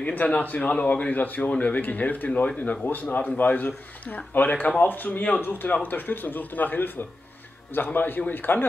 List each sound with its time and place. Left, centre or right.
0.0 s speech: left